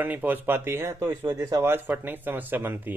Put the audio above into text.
नहीं पहुंच पाती है, तो इस वजह से आवाज़ फटने की समस्या बनती है।